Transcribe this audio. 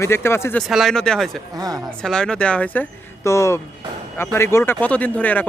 আমি দেখতে পাচ্ছি যে স্যালাইনও দেওয়া হয়েছে। হ্যাঁ হ্যাঁ। স্যালাইনও দেওয়া হয়েছে। তো আপনার এই গরুটা কতদিন ধরে এরকম?